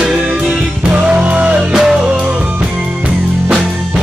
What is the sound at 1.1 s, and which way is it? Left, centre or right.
Music, right.